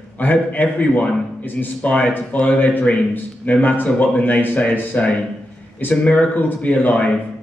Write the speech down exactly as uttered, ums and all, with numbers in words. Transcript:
I hope everyone is inspired to follow their dreams, no matter what the naysayers say. It's a miracle to be alive.